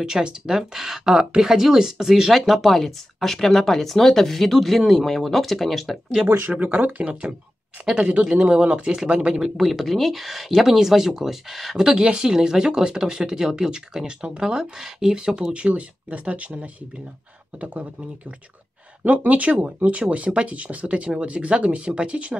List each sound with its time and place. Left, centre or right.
0.0 s speech: centre
2.4 s speech: centre
6.3 s speech: right
8.0 s speech: right
9.6 s speech: centre
11.7 s speech: centre
15.5 s speech: right
19.0 s speech: right